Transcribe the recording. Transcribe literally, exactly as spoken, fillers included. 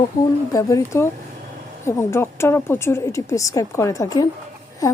বহুল ব্যবহৃত এবং ডক্টররা প্রচুর এটি প্রেসক্রাইব করে থাকেন।